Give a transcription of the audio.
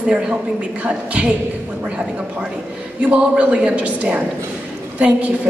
There helping me cut cake when we're having a party. You all really understand. Thank you for